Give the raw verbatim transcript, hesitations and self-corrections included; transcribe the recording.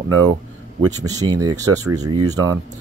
Know which machine the accessories are used on.